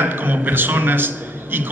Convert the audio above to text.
Como personas y